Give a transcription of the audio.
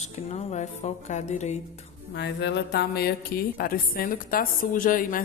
Acho que não vai focar direito. Mas ela tá meio aqui, parecendo que tá suja aí, mas